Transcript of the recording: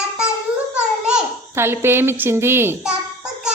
తలుపేమిచ్చింది?